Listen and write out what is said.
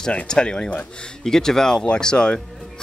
I tell you anyway. You get your valve like so.